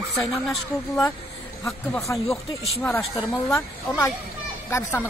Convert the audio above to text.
Ilə məşğuldurlar. Haqqı baxan yoxdur, işimi araşdırmırlar. Ona qəbristanlıq.